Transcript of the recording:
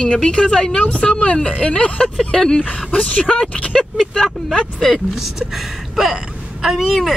Because I know someone in heaven was trying to give me that message. But I mean,